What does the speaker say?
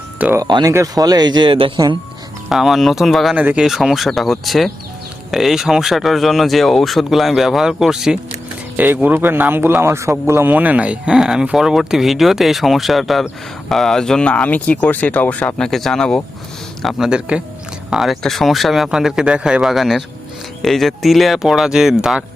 তো অনেকের ফলে এই যে দেখেন আমার নতুন বাগানে দেখে এই সমস্যাটা হচ্ছে। এই সমস্যাটার জন্য যে ঔষধগুলো আমি ব্যবহার করছি এই গ্রুপের নামগুলো আমার সবগুলো মনে নাই। হ্যাঁ, আমি পরবর্তী ভিডিওতে এই সমস্যাটার জন্য আমি কি করছি এটা অবশ্যই আপনাকে জানাবো আপনাদেরকে। আর একটা সমস্যা আমি আপনাদেরকে দেখাই বাগানের, এই যে তিলে পড়া যে দাগ।